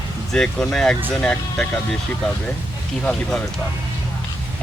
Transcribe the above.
যে কোনো একজন 1 টাকা বেশি পাবে। কিভাবে? কিভাবে পাবে?